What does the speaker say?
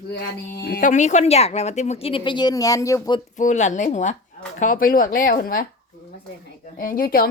เพื่อนี่ ต้องมีคนอยากแหละว่าที่เมื่อกี้นี่ไปยืนงานอยู่ปูหลันเลยหัว เขาเอาไปลวกแล้วเห็นไหม ถุงมาใส่ให้ก่อน เอออยู่จอม